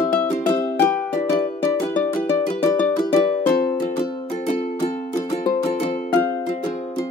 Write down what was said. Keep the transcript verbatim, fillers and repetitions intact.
(no speech)